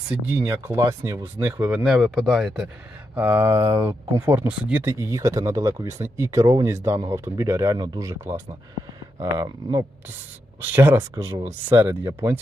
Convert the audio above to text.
Сидіння класні, з них ви не випадаєте. Комфортно сидіти і їхати на далеку відстань. І керованість даного автомобіля реально дуже класна. Ну, ще раз скажу, серед японців.